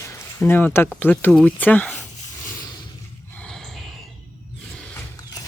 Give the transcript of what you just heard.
Вони отак плетуться.